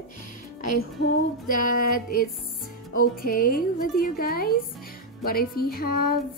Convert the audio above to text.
I hope that it's okay with you guys. But if you have